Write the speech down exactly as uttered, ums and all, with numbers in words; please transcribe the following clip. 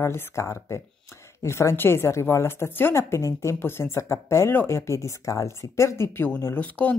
Le scarpe. Il francese arrivò alla stazione appena in tempo senza cappello e a piedi scalzi. Per di più, nello scontro.